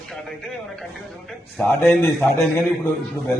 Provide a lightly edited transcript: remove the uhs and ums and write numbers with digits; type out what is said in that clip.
Start అయితే ఏమైనా continuous ఉంటే. స్టార్ట్ అయింది కానీ ఇప్పుడు.